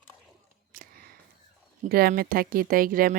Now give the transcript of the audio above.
গ্রামে থাকি, তাই গ্রামের।